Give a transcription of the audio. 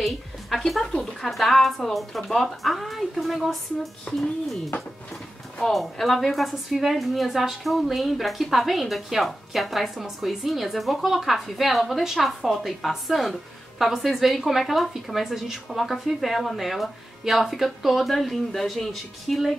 Aqui tá tudo, cadastro, outra bota. Ai, tem um negocinho aqui. Ó, ela veio com essas fivelinhas, eu acho que eu lembro. Aqui, tá vendo? Aqui, ó, aqui atrás tem umas coisinhas. Eu vou colocar a fivela, vou deixar a foto aí passando pra vocês verem como é que ela fica. Mas a gente coloca a fivela nela e ela fica toda linda, gente. Que legal.